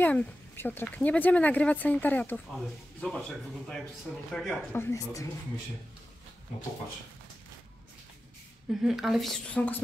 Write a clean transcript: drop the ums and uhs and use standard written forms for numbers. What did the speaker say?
Wiem, Piotrek, nie będziemy nagrywać sanitariatów. Ale zobacz, jak wyglądają te sanitariaty. On jest. No, umówmy się. No popatrz. Mhm, ale widzisz, tu są kosmetyki.